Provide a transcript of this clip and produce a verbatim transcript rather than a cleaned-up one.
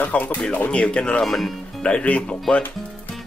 Nó không có bị lỗ nhiều cho nên là mình để riêng một bên.